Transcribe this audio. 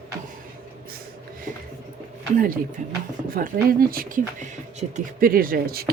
Наліпимо вареничків чи тих пиріжечків.